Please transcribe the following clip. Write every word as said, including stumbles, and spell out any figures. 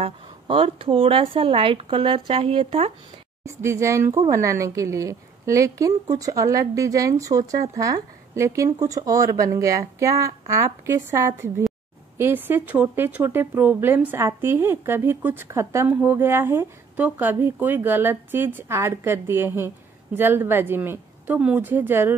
और थोड़ा सा लाइट कलर चाहिए था इस डिजाइन को बनाने के लिए, लेकिन कुछ अलग डिजाइन सोचा था लेकिन कुछ और बन गया। क्या आपके साथ भी ऐसे छोटे छोटे प्रॉब्लम्स आती है? कभी कुछ खत्म हो गया है तो कभी कोई गलत चीज ऐड कर दिए हैं जल्दबाजी में, तो मुझे जरूर।